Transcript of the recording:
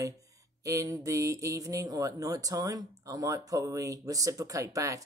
In the evening or at night time, I might probably reciprocate back.